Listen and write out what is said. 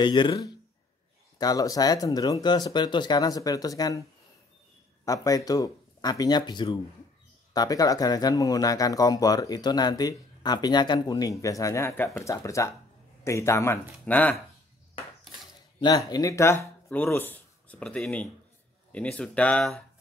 Kalau saya cenderung ke spiritus karena spiritus kan apa itu apinya biru. Tapi kalau agan-agan menggunakan kompor itu nanti apinya akan kuning, biasanya agak bercak-bercak kehitaman. Nah, ini udah lurus seperti ini. Ini sudah.